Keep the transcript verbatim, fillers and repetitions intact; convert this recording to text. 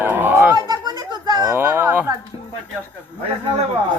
Ой, так вони тут зараз О. зараз заб'ють.